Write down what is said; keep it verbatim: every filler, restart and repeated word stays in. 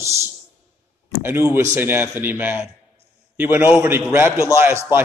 And ooh, was Saint Anthony mad. He went over and he grabbed Elias by